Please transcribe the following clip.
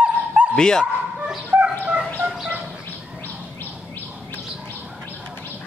Bia.